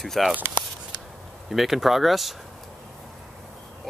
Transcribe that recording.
2000. You making progress?